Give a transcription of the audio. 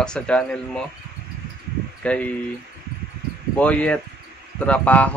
Sa channel mo. Kay Boyet Trapajo.